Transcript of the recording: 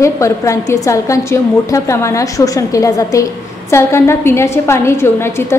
परप्रांतीय चालकांचे मोठ्या प्रमाणात शोषण केले जाते. चालकांना पिण्याचे पाणी, जेवणाची.